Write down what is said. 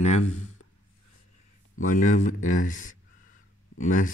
My name is.